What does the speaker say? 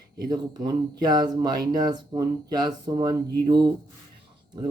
এই দেখো, 50 মাইনাস 50 সমান 0।